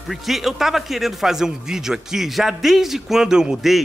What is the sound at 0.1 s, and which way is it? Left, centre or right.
Speech, centre.